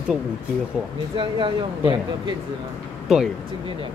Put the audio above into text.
做无接化。你这样要用两个片子吗？对。镜片两。